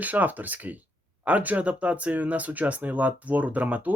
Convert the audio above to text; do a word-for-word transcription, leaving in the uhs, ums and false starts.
Авторський. Адже адаптацією на сучасний лад твору драматурга.